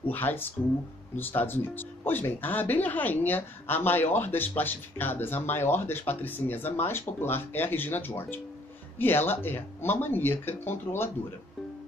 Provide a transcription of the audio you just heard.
O high school nos Estados Unidos. Pois bem, a abelha rainha, a maior das plastificadas, a maior das patricinhas, a mais popular é a Regina George. E ela é uma maníaca controladora.